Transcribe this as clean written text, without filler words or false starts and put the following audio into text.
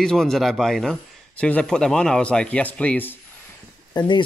These ones that I buy, you know, as soon as I put them on, I was like, yes, please. And these